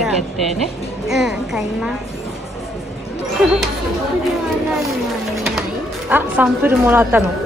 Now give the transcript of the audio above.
決定ね。うん、買います。これは何の匂い？あ、サンプルもらったの。